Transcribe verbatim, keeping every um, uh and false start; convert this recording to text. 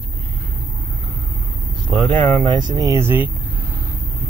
Slow down, nice and easy.